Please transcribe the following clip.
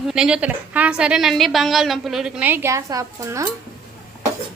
నేను చూస్తలే. సరేనండి, బంగాళదుంపలు ఉడికినాయి, గ్యాస్ ఆపుకుందాం.